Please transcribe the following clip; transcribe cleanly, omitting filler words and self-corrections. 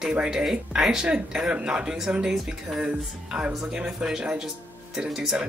Day by day. I actually ended up not doing 7 days because I was looking at my footage and I just didn't do 7